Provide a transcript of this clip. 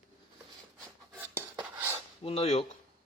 Bunda yok.